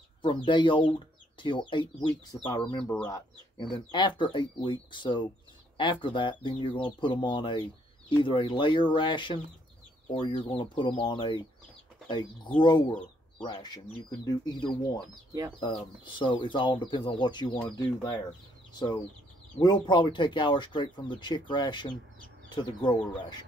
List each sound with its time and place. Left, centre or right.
0.5 s speech: left
12.5 s speech: left
17.5 s speech: centre
17.7 s speech: centre
19.6 s speech: centre